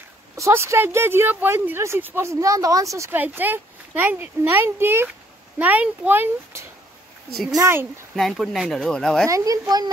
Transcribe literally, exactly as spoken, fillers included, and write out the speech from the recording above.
Subscribe चाहिँ zero point zero six percent छ, अन्त अनसब्सक्राइब चाहिँ ninety ninety nine point nine nine point नाइनहरू होला है। Nineteen point.